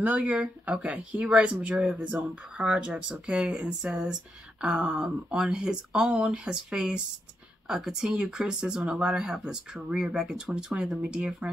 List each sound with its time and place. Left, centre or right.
0.2 s speech: centre